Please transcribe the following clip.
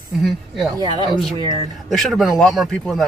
Mm-hmm. Yeah. Yeah, that was weird. There should have been a lot more people in that.